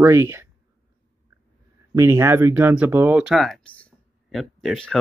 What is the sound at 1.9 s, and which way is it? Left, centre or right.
Speech, centre.